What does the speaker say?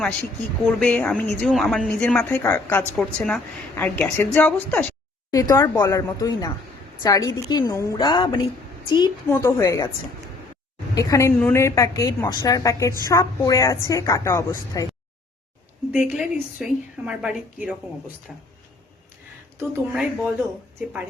মাসি কি করবে, আমি নিজেও আমার নিজের মাথায় কাজ করছে না। আর গ্যাসের যা অবস্থা সে তো আর বলার মতোই না, চারিদিকে নোংরা মানে চিট মতো হয়ে গেছে। এখানে নুনের প্যাকেট, মশলার প্যাকেট সব পড়ে আছে কাটা অবস্থায়। দেখলে নিশ্চয়ই আমার বাড়ির কীরকম অবস্থা। তো তোমরাই বলো যে বাড়ি।